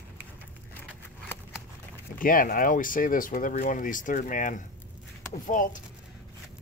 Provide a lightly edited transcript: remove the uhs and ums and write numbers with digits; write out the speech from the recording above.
Again, I always say this with every one of these Third Man Vault.